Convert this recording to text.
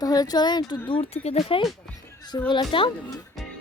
তাহলে চলেন একটু দূর থেকে দেখাই শিবলাটা।